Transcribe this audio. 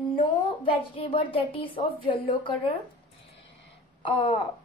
No vegetable that is of yellow color.